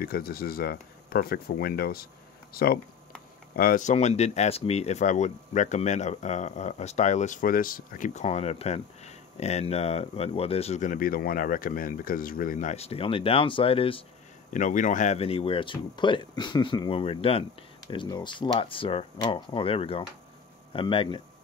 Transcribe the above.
Because this is perfect for Windows. So someone did ask me if I would recommend a stylus for this. I keep calling it a pen. And well, this is going to be the one I recommend because it's really nice. The only downside is, you know, we don't have anywhere to put it when we're done. There's no slots or, oh, there we go. A magnet.